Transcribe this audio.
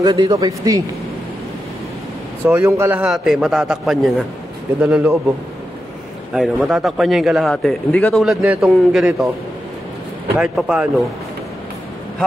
Hanggang dito, 50. So, yung kalahati, matatakpan niya na. Ganda ng loob, oh. Ayun, oh, matatakpan niya yung kalahati. Hindi katulad na itong ganito, kahit papano.